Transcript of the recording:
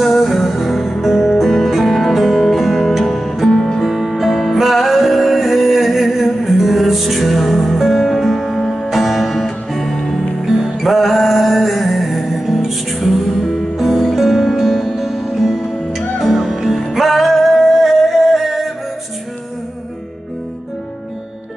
My aim is true. My aim is true. My aim is true.